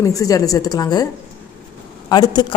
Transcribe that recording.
Mixie ஜாரில் சேர்த்துக்கலாங்க. அடுத்து